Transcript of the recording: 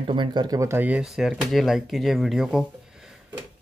Comment करके बताइए, share कीजिए, लाइक कीजिए वीडियो को।